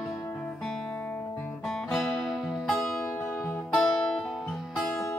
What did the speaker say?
(no speech)